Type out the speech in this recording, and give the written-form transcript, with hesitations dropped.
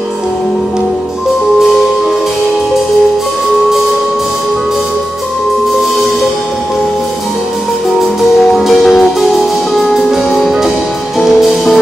(no speech)